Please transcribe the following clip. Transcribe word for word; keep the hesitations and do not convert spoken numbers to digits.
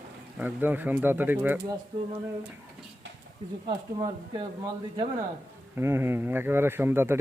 একদম সন্ধ্যা তারিখ। ব্যস্ত মানে কিছু কাস্টমারকে মাল দিতে হবে না। হুম হুম একেবারে সন্ধ্যা।